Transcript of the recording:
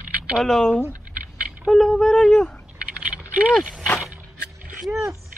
Hello. Hello, where are you? Yes. Yes.